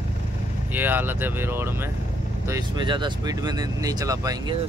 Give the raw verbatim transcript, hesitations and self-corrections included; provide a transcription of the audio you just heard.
ये हालत है अभी रोड में, तो इसमें ज़्यादा स्पीड में नहीं चला पाएंगे।